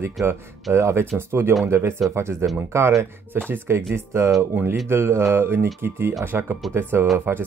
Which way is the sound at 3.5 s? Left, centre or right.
Right.